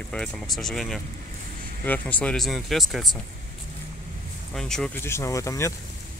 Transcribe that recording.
И поэтому, к сожалению, верхний слой резины трескается. Но ничего критичного в этом нет.